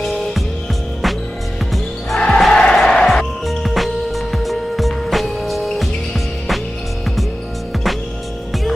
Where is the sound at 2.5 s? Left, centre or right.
Centre.